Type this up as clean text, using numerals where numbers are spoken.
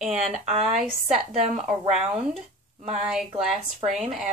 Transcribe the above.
And I set them around my glass frame.